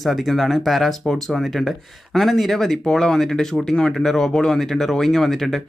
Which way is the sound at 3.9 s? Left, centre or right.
Centre.